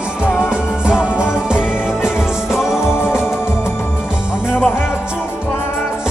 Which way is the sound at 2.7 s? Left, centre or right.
Left.